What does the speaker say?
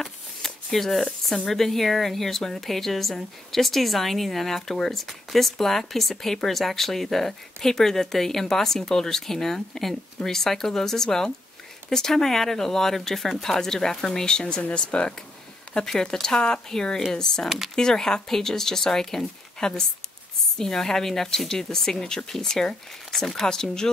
Here's some ribbon here, and here's one of the pages, and just designing them afterwards. This black piece of paper is actually the paper that the embossing folders came in, and recycle those as well. This time I added a lot of different positive affirmations in this book. Up here at the top, here is, these are half pages just so I can have this, you know, have enough to do the signature piece here. Some costume jewelry.